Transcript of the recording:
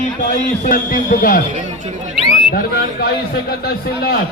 काही अंतिम पुकार. दरम्यान काही सेकंद शिल्लक.